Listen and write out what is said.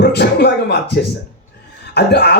వృక్షంలాగా మార్చేశారు. అది.